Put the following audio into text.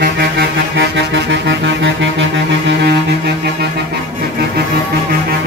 (no speech)